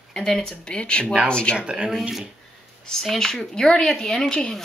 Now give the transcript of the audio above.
And then it's a bitch. And now we got the energy. Sandshrew. You're already at the energy? Hang on.